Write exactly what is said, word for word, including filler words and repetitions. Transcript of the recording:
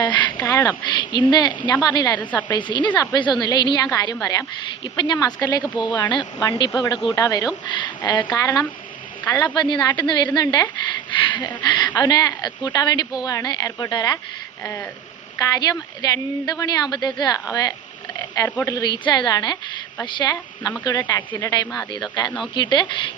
കാരണം ഇന്ന് ഞാൻ പറഞ്ഞില്ലായിരുന്നു സർപ്രൈസ്. ഇനി സർപ്രൈസ് ഒന്നുമില്ല, ഇനി ഞാൻ കാര്യം പറയാം. ഇപ്പം ഞാൻ മസ്കറ്റിലേക്ക് പോവുകയാണ്. വണ്ടി ഇപ്പോൾ ഇവിടെ കൂട്ടാൻ വരും. കാരണം കള്ളപ്പന്നി നാട്ടിൽ നിന്ന് വരുന്നുണ്ട്, അവനെ കൂട്ടാൻ വേണ്ടി പോവുകയാണ് എയർപോർട്ട് വരെ. കാര്യം രണ്ട് മണിയാകുമ്പോഴത്തേക്ക് അവ എയർപോർട്ടിൽ റീച്ച് ആയതാണ്. പക്ഷേ നമുക്കിവിടെ ടാക്സീന്റെ ടൈം അത് ഇതൊക്കെ നോക്കിയിട്ട്.